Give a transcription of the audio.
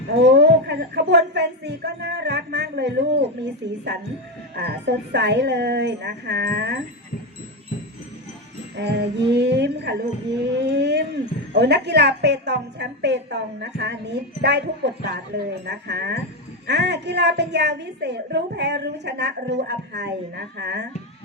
โอ้ขบวนแฟนซีก็น่ารักมากเลยลูก มีสีสัน สดใสเลยนะคะ ยิ้มค่ะลูกยิ้ม โอ้นักกีฬาเปตองแชมป์เปตองนะคะอันนี้ได้ทุกบทบาทเลยนะคะ กีฬาเป็นยาวิเศษรู้แพ้รู้ชนะรู้อภัยนะคะ